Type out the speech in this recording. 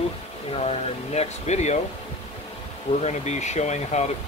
In our next video, we're going to be showing how to